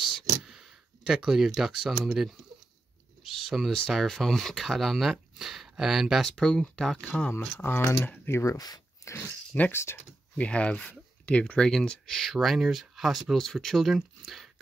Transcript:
Deck Lady of Ducks Unlimited. Some of the styrofoam cut on that. And BassPro.com on the roof. Next, we have David Reagan's Shriners Hospitals for Children.